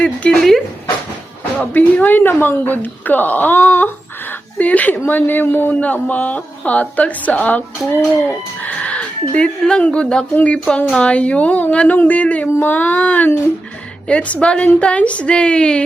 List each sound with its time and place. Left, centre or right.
0.0 s speech: left
1.7 s speech: left
8.6 s a woman's voice: left